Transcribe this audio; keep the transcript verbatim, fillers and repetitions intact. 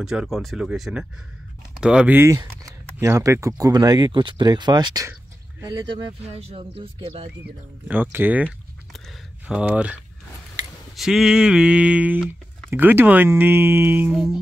और कौन सी लोकेशन है। तो अभी यहाँ पे कुक्कू बनाएगी कुछ ब्रेकफास्ट। पहले तो मैं फ्रेश होंगी, उसके बाद ही बनाऊंगी। ओके। और शिवी, गुड मॉर्निंग।